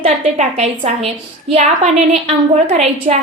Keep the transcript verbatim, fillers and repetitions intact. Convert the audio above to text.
तर ते टाकायचं आहे. या पाण्याने आंघोळ करायची आहे.